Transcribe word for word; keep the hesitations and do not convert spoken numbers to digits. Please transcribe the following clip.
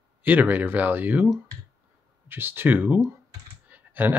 iterator value, which is two, and an